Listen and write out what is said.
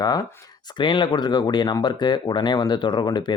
ஸ்க்ரீனில் கொடுத்துருக்கக்கூடிய நம்பருக்கு உடனே வந்து தொடர்பு கொண்டு.